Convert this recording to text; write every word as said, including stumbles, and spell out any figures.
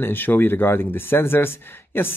And show you regarding the sensors. Yes.